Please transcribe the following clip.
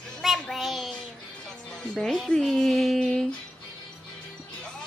Baby. Baby.